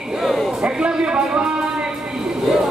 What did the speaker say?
Eklavya भगवान की।